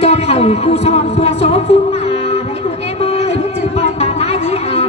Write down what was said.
Chom hảư cu son ꞌpưa số phún ꞌmá đảy ꞌlụk ꞌếm ơi, báu ꞌchư ꞌpo ta ꞌnái ꞌnị a.